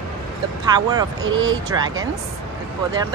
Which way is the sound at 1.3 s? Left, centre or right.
Right.